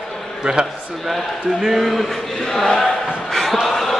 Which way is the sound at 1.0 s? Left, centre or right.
Centre.